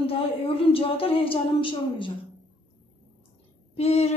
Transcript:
Ölünceye kadar heyecanım bir şey olmayacak. Bir.